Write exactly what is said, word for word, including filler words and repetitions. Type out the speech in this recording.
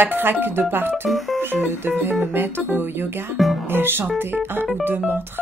Ça craque de partout, je devrais me mettre au yoga et chanter un ou deux mantras.